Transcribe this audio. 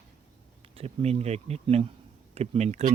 10 มิลกับอีกนิดนึง10 มิลครึ่ง